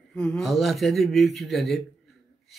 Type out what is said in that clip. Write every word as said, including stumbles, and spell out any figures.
Hı hı. Allah dedi büyüktür dedim.